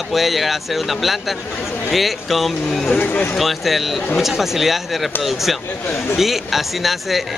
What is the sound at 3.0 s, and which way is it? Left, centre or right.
Speech, left.